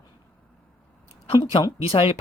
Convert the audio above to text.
한국형 미사일.